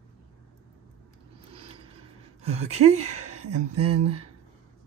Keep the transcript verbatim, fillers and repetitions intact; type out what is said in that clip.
Okay, and then